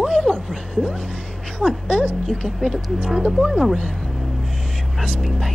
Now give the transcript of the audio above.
Boiler room? How on earth do you get rid of them through the boiler room? You must be